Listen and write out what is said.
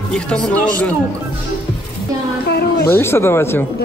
Их там много. Штук. Боишься давать им?